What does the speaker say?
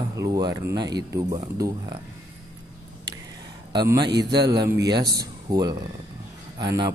Luarna itu ba'duha. Amma idza lam yashul, ana.